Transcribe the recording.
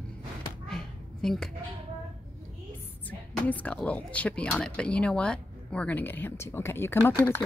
I think he's got a little chippy on it, but you know what? We're going to get him too. Okay, you come up here with your